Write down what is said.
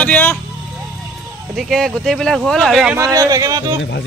গতিকে গোটেইবিলাক হ'ল আৰু আমাৰ।